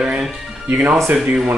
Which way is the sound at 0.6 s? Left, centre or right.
Right.